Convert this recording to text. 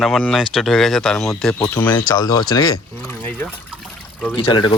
রান্না বান্না স্টার্ট হয়ে গেছে, তার মধ্যে প্রথমে চাল দেওয়া হচ্ছে নাকি? এই যে। কি চাল এটা?